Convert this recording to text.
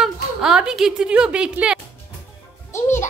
Abi getiriyor, bekle. Emir.